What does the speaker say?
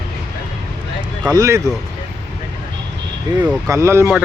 ಕಲ್ಲಿದು, ಈ ಕಲ್ಲಲ್ಲಿ.